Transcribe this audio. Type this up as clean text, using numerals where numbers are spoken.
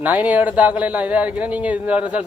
9 எடுத்தாக்கள் எல்லாம் இதாக இருக்கிறேன். நீங்கள் இந்த ரிசல்ட்.